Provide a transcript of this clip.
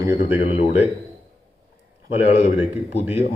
കൃതികളിലൂടെ മലയാള കവിതയ്ക്ക് പുതിയ.